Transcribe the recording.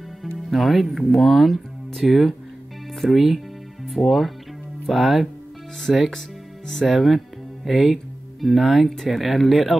All right, 1, 2, 3, 4, 5, 6, 7, 8, 9, 10, and let a